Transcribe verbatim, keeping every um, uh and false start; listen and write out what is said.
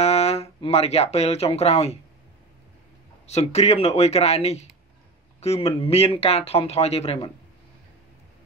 មួយរយៈពេលចុងក្រោយ សង្គ្រាមនៅអ៊ុយក្រែននេះ គឺមិនមានការថមថយទេប្រិយមិត្ត។